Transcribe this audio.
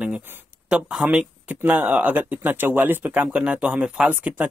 तब हमें कितना, अगर इतना 44 पे काम करना है तो हमें फॉल्स कितना।